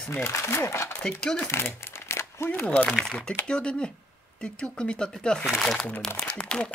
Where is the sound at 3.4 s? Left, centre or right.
Centre.